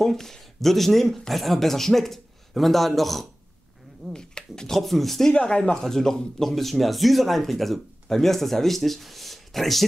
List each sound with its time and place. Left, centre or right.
0.0 s speech: centre
4.1 s speech: centre
4.7 s speech: centre
5.3 s speech: centre
5.8 s speech: centre